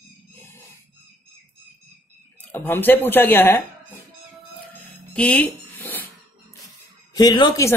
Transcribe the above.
अब हमसे पूछा गया है कि हिरणों की।